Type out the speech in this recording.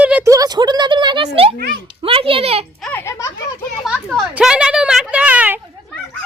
তোরা ছোট দাদুর মাখাস নি, মাখিয়ে দে। ছোট দাদু মাখতে হয়।